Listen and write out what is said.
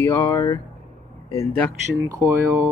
induction coil.